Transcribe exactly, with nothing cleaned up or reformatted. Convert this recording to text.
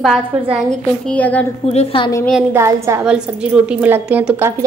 बाद फिर जाएंगे, क्योंकि अगर पूरे खाने में यानी दाल चावल सब्जी रोटी में लगते हैं तो काफ़ी।